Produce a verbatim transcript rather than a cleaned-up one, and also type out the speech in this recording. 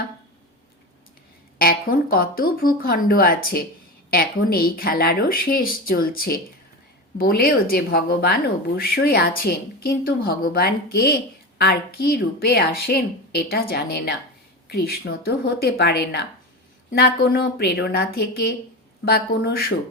এখন কত ভূখণ্ড আছে, এখন এই খেলারও শেষ চলছে। বলেও যে ভগবান অবশ্যই আছেন, কিন্তু ভগবান কে আর কি রূপে আসেন এটা জানে না। কৃষ্ণ তো হতে পারে না, না কোনো প্রেরণা থেকে বা কোনো শক্তি।